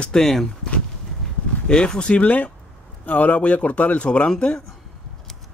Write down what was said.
Este fusible. Ahora voy a cortar el sobrante.